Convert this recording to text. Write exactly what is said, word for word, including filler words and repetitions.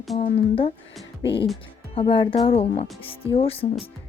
Anında ve ilk haberdar olmak istiyorsanız.